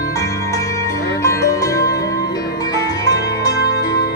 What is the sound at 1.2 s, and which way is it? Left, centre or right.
Music, centre.